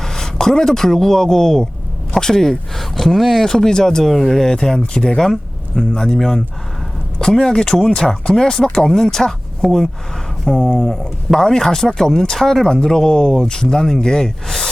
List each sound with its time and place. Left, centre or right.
0.0 s speech: centre
5.3 s a sound: centre
5.9 s speech: centre